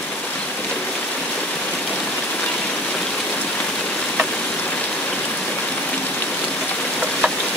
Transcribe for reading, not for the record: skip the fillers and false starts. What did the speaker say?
(no speech)